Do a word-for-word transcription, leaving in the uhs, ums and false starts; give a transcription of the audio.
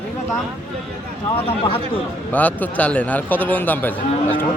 দাম চাওয়া দাম বাহাত্তর। বাহাত্তর চাললেন। আর কত পর্যন্ত দাম পাইছেন কাস্টমার?